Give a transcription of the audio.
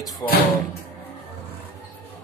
For.